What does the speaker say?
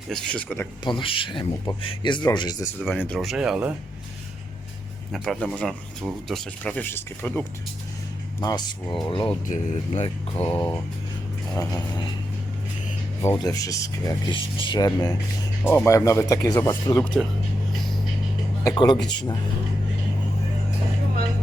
Jest wszystko tak po naszemu. Jest drożej, zdecydowanie drożej, ale naprawdę można tu dostać prawie wszystkie produkty. Masło, lody, mleko, wodę, wszystkie jakieś dżemy. O, mają nawet takie, zobacz, produkty ekologiczne.